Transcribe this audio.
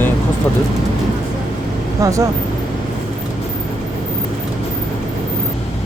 네, 커스터드. 하나 사.